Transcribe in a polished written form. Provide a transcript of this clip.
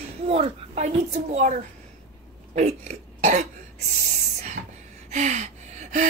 Water. I need some water.